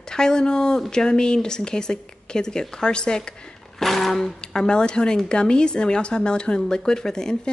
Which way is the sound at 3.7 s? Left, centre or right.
Centre.